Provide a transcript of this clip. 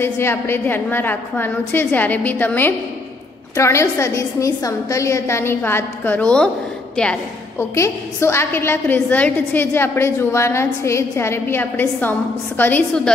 જે આપણે ધ્યાનમાં રાખવાનું છે જ્યારે બી તમે ત્રણેય સદિશની સમતલીયતાની વાત કરો ત્યારે. ઓકે, સો આ કેટલાક રિઝલ્ટ છે જે આપણે જોવાના છે જ્યારે બી આપણે સમ કરીશું.